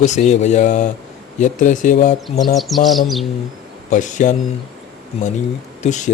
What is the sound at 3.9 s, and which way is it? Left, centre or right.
Speech, left.